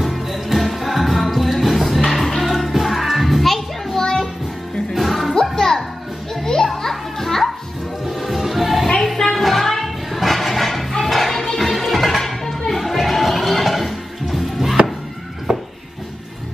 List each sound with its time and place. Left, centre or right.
0.0 s music: centre
3.9 s music: left
4.9 s music: centre
5.6 s music: centre
6.4 s children playing: left
6.7 s children playing: centre
8.0 s music: centre
15.5 s a sound: right